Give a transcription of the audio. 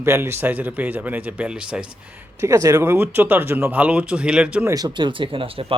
42 সাইজের পেয়ে যাবেন, এই যে 42 সাইজ, ঠিক আছে। এরকমই উচ্চতার জন্য, ভালো উচ্চ হিলের জন্য এইসব চেলসি এখানে আসলে পাবেন।